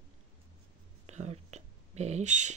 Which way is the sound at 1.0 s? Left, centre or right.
Right.